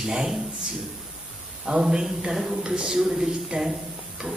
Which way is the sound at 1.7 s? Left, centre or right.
Centre.